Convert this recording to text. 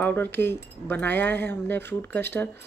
Powder के बनाया है हमने फ्रूट कस्टर्ड।